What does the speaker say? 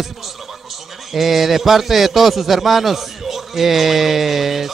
De parte de todos sus hermanos.